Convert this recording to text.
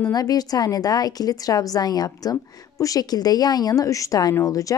Yanına bir tane daha ikili trabzan yaptım. Bu şekilde yan yana 3 tane olacak.